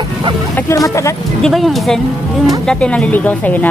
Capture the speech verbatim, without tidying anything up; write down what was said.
Ay, pero matagal, di ba yung isa, yung dati naliligaw sa'yo na?